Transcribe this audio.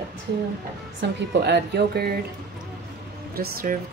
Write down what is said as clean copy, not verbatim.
Too. Some people add yogurt. Just serve.